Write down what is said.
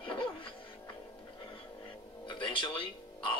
Eventually,